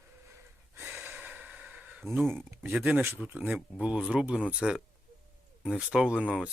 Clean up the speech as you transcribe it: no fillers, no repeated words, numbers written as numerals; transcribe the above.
Ну, єдине, що тут не було зроблено, це не вставлено.